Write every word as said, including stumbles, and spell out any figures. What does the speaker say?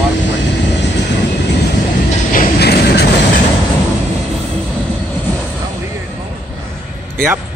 Yep.